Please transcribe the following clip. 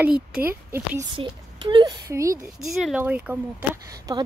Qualité et puis c'est plus fluide. Disez-le dans les commentaires. Par